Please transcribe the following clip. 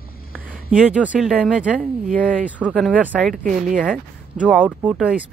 ये जो seal damage है ये screw conveyor side के लिए है, जो आउटपुट।